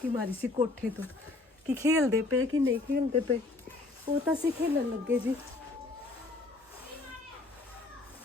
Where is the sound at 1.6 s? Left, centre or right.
Centre.